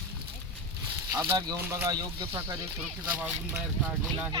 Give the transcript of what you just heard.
आधार घेऊन बघा, योग्य प्रकारे सुरक्षितता बाळगून बाहेर काढलेला आहे.